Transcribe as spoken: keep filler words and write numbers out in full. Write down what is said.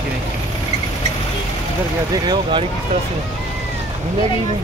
नहीं इधर गया, देख रहे हो गाड़ी किस तरह से मिलेगी नहीं।